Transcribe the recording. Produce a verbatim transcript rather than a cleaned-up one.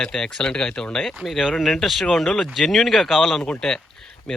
అయితే ఎక్సలెంట్గా అయితే ఉన్నాయి. మీరు ఎవరైనా ఇంట్రెస్ట్గా ఉండే జెన్యున్గా కావాలనుకుంటే మీరు.